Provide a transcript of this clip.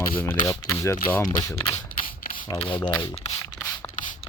Malzemeyle yaptığımız yer daha mı başarılı? Vallahi daha iyi.